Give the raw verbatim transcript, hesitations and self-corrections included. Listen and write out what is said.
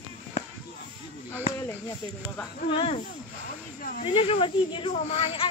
那我也来，你也背着我吧。滚！人家是我弟，你是我妈，你爱。